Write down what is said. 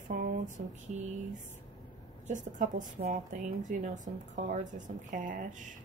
Phone, some keys, just a couple small things, you know, some cards or some cash.